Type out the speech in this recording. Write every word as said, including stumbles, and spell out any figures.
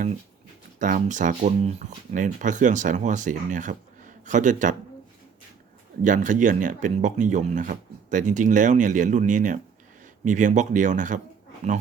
ตามสากล ในพระเครื่องสายหลวงพ่อเกษมเนี่ยครับเขาจะจัด ยันขยื่นเนี่ยเป็นบล็อกนิยมนะครับ แต่จริงๆแล้วเนี่ยเหรียญรุ่นนี้เนี่ย มีเพียงบล็อกเดียวนะครับเนาะ